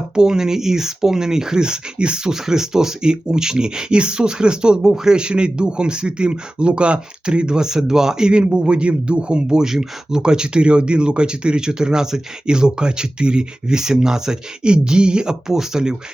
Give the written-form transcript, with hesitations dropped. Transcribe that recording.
Наповнений і сповнений Ісус Христос і учні. Ісус Христос був хрещений Духом Святим, Лука 3,22, і Він був водім Духом Божим, Лука 4,1, Лука 4,14 і Лука 4,18. І Дії апостолів.